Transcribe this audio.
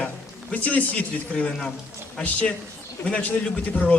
Ви цілий світ відкрили нам. А ще ви навчили любити природу.